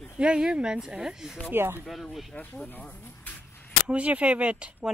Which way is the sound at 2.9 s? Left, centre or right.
Left.